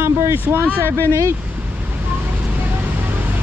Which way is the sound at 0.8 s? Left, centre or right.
Left.